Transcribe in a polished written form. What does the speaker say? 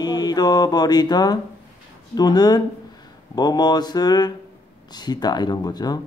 잃어버리다 또는 뭐뭇을 지다 이런 거죠.